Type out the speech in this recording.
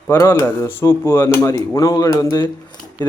பரவாயில்ல, அது சூப்பு அந்த மாதிரி உணவுகள் வந்து. இது.